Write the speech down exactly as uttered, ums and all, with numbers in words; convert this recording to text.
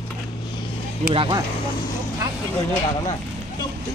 อยู่ดักมา เอออยู่ดักกันนะ